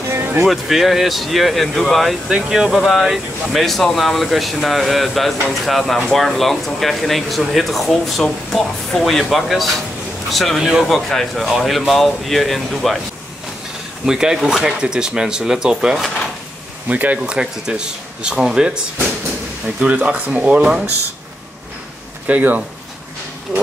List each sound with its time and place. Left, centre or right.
0.1 s music: right
0.5 s speech: centre
2.2 s speech: centre
11.1 s speech: centre
14.0 s speech: centre
16.8 s speech: right
17.2 s speech: centre
22.3 s speech: right